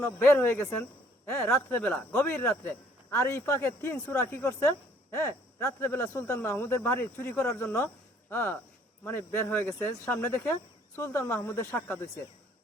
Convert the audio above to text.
বের হয়ে গেছেন, হ্যাঁ, রাত্রেবেলা, গভীর রাত্রে। আর এই ফাঁকে তিন চোরা কি করছে, হ্যাঁ, রাত্রেবেলা সুলতান মাহমুদের বাড়ি চুরি করার জন্য মানে বের হয়ে গেছে। সামনে দেখে সুলতান মাহমুদের সাক্ষাৎ হয়েছে।